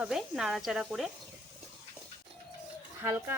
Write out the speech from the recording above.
হবে নাড়াচাড়া করে। হালকা।